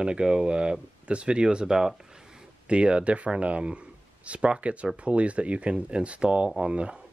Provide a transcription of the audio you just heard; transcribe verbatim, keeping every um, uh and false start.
Gonna go, uh, this video is about the uh, different um, sprockets or pulleys that you can install on the